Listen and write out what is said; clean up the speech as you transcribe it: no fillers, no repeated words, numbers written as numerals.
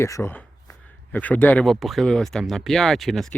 Що якщо дерево похилилось там на 5 чи на скільки.